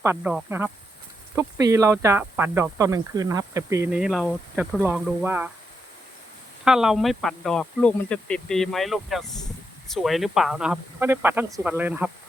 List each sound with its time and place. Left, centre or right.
0.0 s insect: centre
6.7 s speech: centre
9.9 s insect: centre